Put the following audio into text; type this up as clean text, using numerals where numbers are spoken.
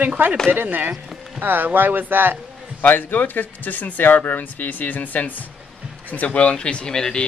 Quite a bit in there. Why was that? I go just since they are burrowing species, and since it will increase the humidity.